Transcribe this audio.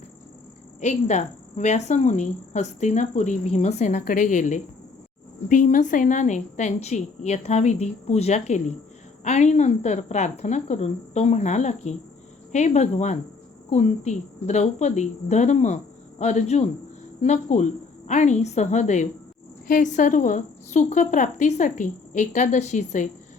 एकदा व्यासमुनी हस्तिनापुरी भीमसेनाकडे गेले. भीमसेनाने त्यांची यथाविधी पूजा केली आणि नंतर प्रार्थना करून तो म्हणाला की, हे भगवान, कुंती, द्रौपदी, धर्म, अर्जुन, नकुल आणि सहदेव हे सर्व सुखप्राप्तीसाठी एकादशीचे.